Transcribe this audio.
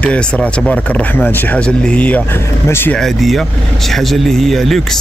DS راه تبارك الرحمن شي حاجة اللي هي ماشي عادية، شي حاجة اللي هي لوكس.